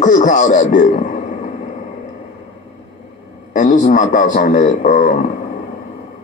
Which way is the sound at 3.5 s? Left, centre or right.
Left.